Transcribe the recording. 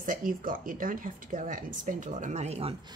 That you've got. You don't have to go out and spend a lot of money on